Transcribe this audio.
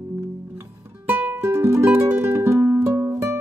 (no speech)